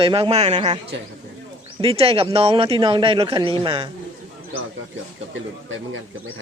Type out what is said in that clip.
วยมากๆนะคะ ใช่ครับ ดีใจกับน้องเนาะที่น้องได้รถคันนี้มา ก็เกือบจะหลุดไปเหมือนกันเกือบไม่ทัน.